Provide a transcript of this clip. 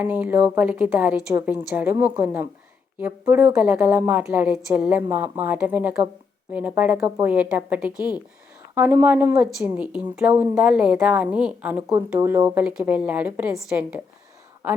అని లోపలికి దారి చూపించాడు ముకుందం. ఎప్పుడూ గలగల మాట్లాడే చెల్లెమ్మ మాట వినపడకపోయేటప్పటికీ అనుమానం వచ్చింది. ఇంట్లో ఉందా లేదా అని అనుకుంటూ లోపలికి వెళ్ళాడు ప్రెసిడెంట్.